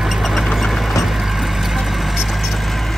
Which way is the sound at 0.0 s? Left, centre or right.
Centre.